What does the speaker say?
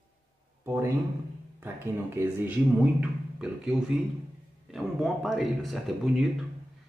Porém, para quem não quer exigir muito, pelo que eu vi, é um bom aparelho, certo? É bonito.